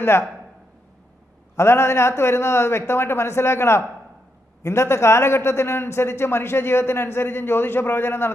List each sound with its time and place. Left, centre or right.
0.0 s a man's voice: left
1.5 s a man's voice: left